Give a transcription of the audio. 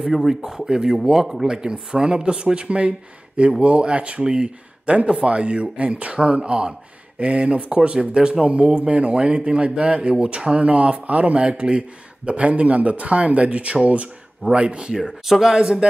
If you walk like in front of the Switchmate, it will actually identify you and turn on. And of course, if there's no movement or anything like that, it will turn off automatically depending on the time that you chose right here. So guys, and